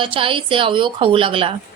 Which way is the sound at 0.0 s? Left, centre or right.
Right.